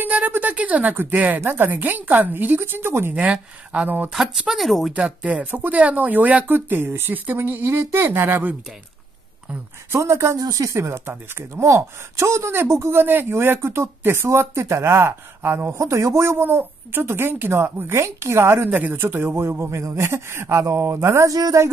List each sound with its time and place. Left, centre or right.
0.0 s speech: right
3.2 s speech: centre
4.1 s speech: centre
4.9 s speech: centre
9.9 s speech: right
10.3 s speech: right
21.3 s a woman's voice: right